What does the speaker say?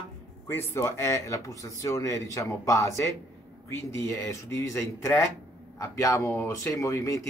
Questa è la pulsazione, diciamo, base, quindi è suddivisa in tre. Abbiamo sei movimenti.